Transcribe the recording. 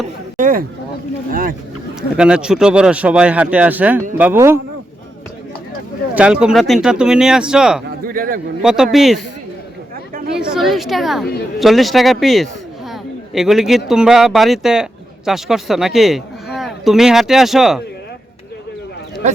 এখানে ছোট বড় সবাই হাটে আসে। বাবু, চাল কুমড়া তিনটা তুমি নিয়ে আসছো? কত পিস? 40 টাকা। 40 টাকা পিস। এগুলি কি তোমরা বাড়িতে চাষ করছো নাকি? তুমি হাটে আসো?